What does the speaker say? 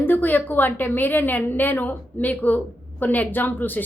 ఎందుకు ఎక్కువ అంటే మీరే నేను మీకు కొన్ని ఎగ్జాంపుల్స్.